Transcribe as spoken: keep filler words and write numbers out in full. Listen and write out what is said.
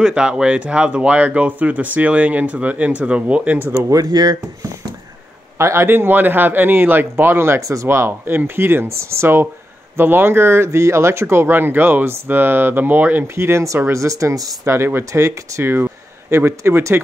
It that way, to have the wire go through the ceiling into the into the into the wood here. I, I didn't want to have any like bottlenecks as well, impedance. So the longer the electrical run goes, the the more impedance or resistance that it would take to it would it would take.